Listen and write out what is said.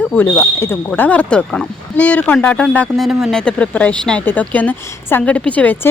ഉലുവ ഇതും കൂടെ വറുത്ത് വെക്കണം. ഈ ഒരു കൊണ്ടാട്ടം ഉണ്ടാക്കുന്നതിന് മുന്നേത്തെ പ്രിപ്പറേഷനായിട്ട് ഇതൊക്കെ ഒന്ന് സംഘടിപ്പിച്ച് വെച്ച.